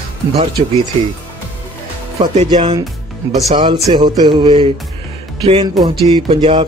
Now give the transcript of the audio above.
भर चुकी थी। फतेहजंग बसाल से होते हुए ट्रेन पहुंची पंजाब।